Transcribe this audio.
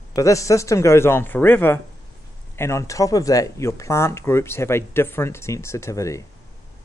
So this system goes on forever, and on top of that, your plant groups have a different sensitivity.